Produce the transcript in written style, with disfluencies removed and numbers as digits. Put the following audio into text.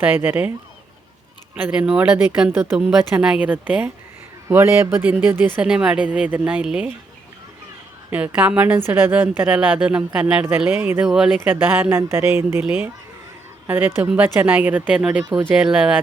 ಇದ್ದಾರೆ. ಆದರೆ ನೋಡೋದಕ್ಕಂತೂ ತುಂಬ ಚೆನ್ನಾಗಿರುತ್ತೆ. ಹೋಳಿ ಹಬ್ಬದ ಹಿಂದಿನ ದಿವಸನೇ ಮಾಡಿದ್ವಿ ಇದನ್ನು. ಇಲ್ಲಿ ಕಾಮಣ್ಣನ ಸುಡೋದು ಅಂತಾರಲ್ಲ, ಅದು ನಮ್ಮ ಕನ್ನಡದಲ್ಲಿ. ಇದು ಹೋಳಿಕಾ ದಹನ್ ಅಂತಾರೆ ಹಿಂದಿಲಿ. ಆದರೆ ತುಂಬ ಚೆನ್ನಾಗಿರುತ್ತೆ ನೋಡಿ ಪೂಜೆ ಎಲ್ಲ.